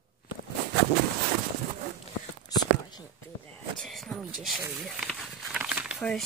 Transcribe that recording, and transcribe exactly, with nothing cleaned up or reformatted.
So I can't do that. Let me just show you. First.